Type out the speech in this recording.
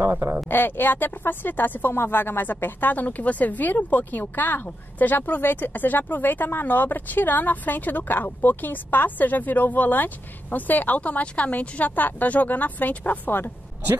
Lá atrás. É até para facilitar, se for uma vaga mais apertada, no que você vira um pouquinho o carro, você já aproveita a manobra tirando a frente do carro. Um pouquinho espaço, você já virou o volante, então você automaticamente já tá jogando a frente para fora. Dica.